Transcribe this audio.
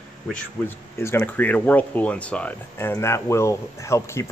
which is going to create a whirlpool inside, and that will help keep